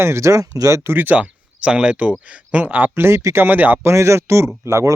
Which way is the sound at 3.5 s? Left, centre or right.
Right.